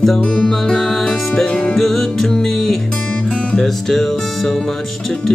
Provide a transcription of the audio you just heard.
Though my life's been good to me, there's still so much to do.